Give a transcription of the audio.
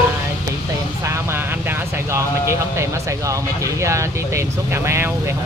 Chị tìm sao mà anh đang ở Sài Gòn mà chị không tìm ở Sài Gòn mà chị đi tìm xuống Cà Mau thì không.